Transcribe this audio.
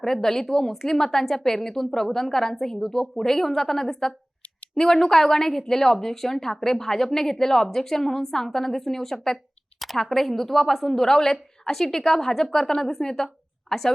दलित व मुस्लिम मतांच्या पेरणीतून प्रबोधनकारांचं हिंदुत्व पुढे घेऊन जाताना दिसतात. निवडणूक आयोगाने घेतलेले ऑब्जेक्शन ठाकरे भाजपने घेतलेले ऑब्जेक्शन म्हणून सांगताना दिसून येऊ शकतात. ठाकरे हिंदुत्वापासून दुरावलेत अशी टीका भाजप करताना दिसून येतं. अशा.